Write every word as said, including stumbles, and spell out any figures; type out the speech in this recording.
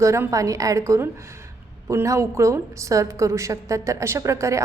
गरम पाणी ॲड करून पुन्हा उकळवून सर्व करू शकतात. तर अशा प्रकारे.